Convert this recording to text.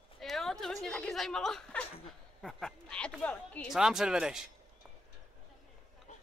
Jo, to by mě taky zajímalo. Ne, to bylo lehký. Co nám předvedeš?